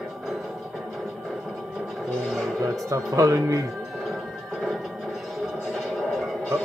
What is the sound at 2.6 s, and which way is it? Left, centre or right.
Speech, right.